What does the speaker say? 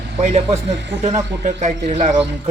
पहिल्यापासून कुठं ना कुठं काहीतरी लागावं म्हणून.